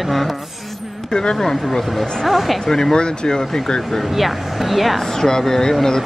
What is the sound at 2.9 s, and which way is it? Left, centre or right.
Speech, left.